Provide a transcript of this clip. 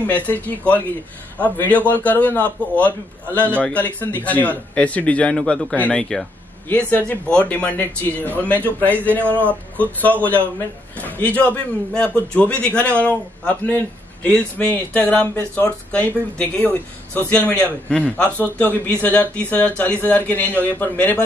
Message कीजिए, call कीजिए। आप वीडियो कॉल करोगे ना आपको और भी अलग अलग कलेक्शन दिखाने वाला। ऐसी डिजाइनों का तो कहना ही क्या। ये सर जी बहुत डिमांडेड चीज है और मैं जो प्राइस देने वाला हूँ आप खुद शौक हो जाओ। मैं ये जो अभी मैं आपको जो भी दिखाने वाला हूँ, आपने रील्स में, इंस्टाग्राम पे, शॉर्ट्स कहीं पे भी देखे ही होगी, सोशल मीडिया पे। आप सोचते हो कि 20,000, 30,000, 40,000 की रेंज हो गई, पर मेरे पास।